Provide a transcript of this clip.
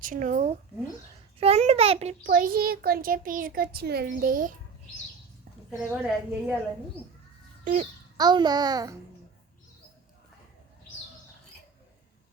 నువ్వు రెండు పైపులు పోయి కొంచెం పీసుకొచ్చినంది. ఇక్కడ కూడా అది వెయ్యాలని. అవునా?